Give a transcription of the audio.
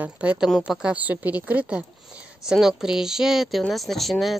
Поэтому пока все перекрыто, сынок приезжает, и у нас начинается.